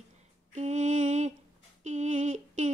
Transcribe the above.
E, E, E.